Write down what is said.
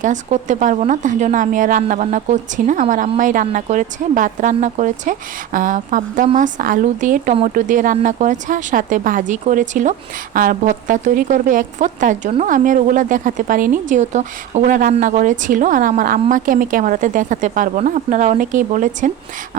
কাজ করতে পারবো না, তার জন্য আমি আর রান্না বান্না করছি না। আমার আম্মাই রান্না করেছে, ভাত রান্না করেছে, পাবদা মাছ আলু দিয়ে টমেটো দিয়ে রান্না করেছে, আর সাথে ভাজি করেছিল, আর ভর্তা তৈরি করবে এক পদ, তার জন্য আমি আর ওগুলো দেখাতে পারিনি, যেহেতু ওগুলো রান্না করেছিল। আর আমার আম্মাকে আমি ক্যামেরাতে দেখাতে পারবো না। আপনারা অনেকেই বলেছেন।